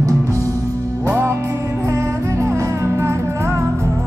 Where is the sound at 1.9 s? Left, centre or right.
Right.